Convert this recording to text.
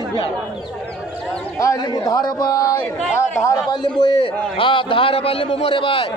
हा लिंबू 10 रुपये, हा 10 रुपये लिंबू आहे, हा 10 रुपये लिंबू मोरे बाय.